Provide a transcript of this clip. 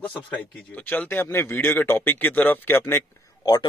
को सब्सक्राइब कीजिए। तो चलते हैं अपने वीडियो के टॉपिक की तरफ कि अपने ऑटो।